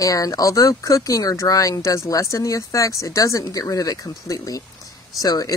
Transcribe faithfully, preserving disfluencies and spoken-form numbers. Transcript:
And although cooking or drying does lessen the effects, it doesn't get rid of it completely. So